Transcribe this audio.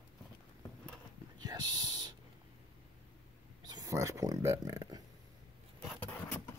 Yes. It's Flashpoint Batman.